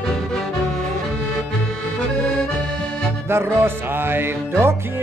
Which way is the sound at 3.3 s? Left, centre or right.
Right.